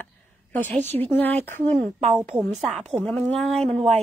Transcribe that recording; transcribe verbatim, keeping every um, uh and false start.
เราใช้ชีวิตง่ายขึ้น เป่าผมสระผมแล้วมันง่ายมันไว